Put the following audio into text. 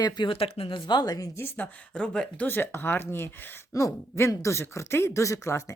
Я б його так не назвала, він дійсно робить дуже гарні, ну, він дуже крутий, дуже класний.